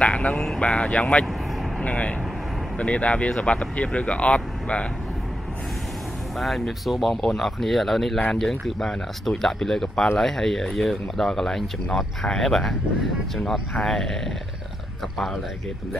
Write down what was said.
ដាក់ហ្នឹងបាទយ៉ាងម៉េចហ្នឹងហើយធានាថាវាសុវត្ថិភាពឬក៏អត់បាទ។ បាទជំរាបសួរបងប្អូនអរគ្នាឥឡូវនេះឡានយើងគឺបានស្ទូចដាក់ពីលើកប៉ាល់ហើយហើយយើងមកដល់កន្លែងចំណតផែបាទចំណតផែកប៉ាល់ដែលគេទម្លាក់។